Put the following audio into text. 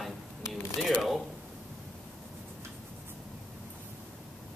Nu 0.